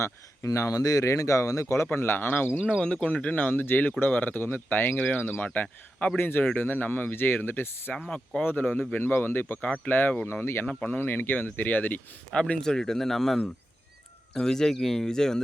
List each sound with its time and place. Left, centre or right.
0.0 s speech: left
1.0 s speech: left
1.6 s speech: left
2.8 s speech: left
8.1 s speech: centre
8.4 s speech: left
10.4 s speech: left
12.5 s speech: centre